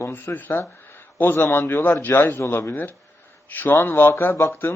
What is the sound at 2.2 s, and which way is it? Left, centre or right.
Speech, left.